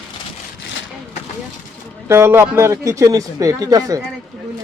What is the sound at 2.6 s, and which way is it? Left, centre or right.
Speech, right.